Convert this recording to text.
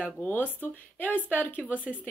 Agosto. Eu espero que vocês tenham